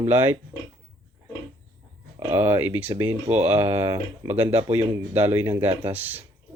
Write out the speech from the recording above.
Life. Ibig sabihin po, maganda po yung daloy ng gatas.